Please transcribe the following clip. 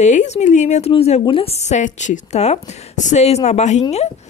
6 milímetros e agulha 7, tá? 6 na barrinha.